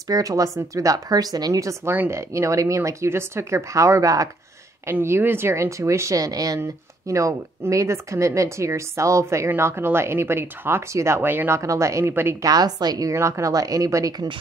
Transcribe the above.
Spiritual lesson through that person, and you just learned it. You know what I mean? Like, you just took your power back and used your intuition and, you know, made this commitment to yourself that you're not going to let anybody talk to you that way. You're not going to let anybody gaslight you. You're not going to let anybody control.